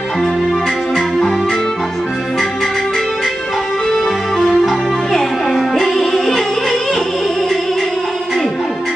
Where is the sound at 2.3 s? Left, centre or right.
Centre.